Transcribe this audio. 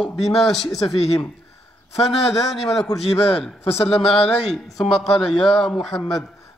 بما شئت فيهم. فناداني ملك الجبال فسلم علي، ثم قال: يا محمد.